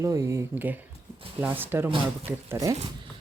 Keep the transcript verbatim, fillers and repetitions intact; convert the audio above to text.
ಹಿಂಗೆ ಪ್ಲಾಸ್ಟರು ಮಾಡಿಬಿಟ್ಟಿರ್ತಾರೆ.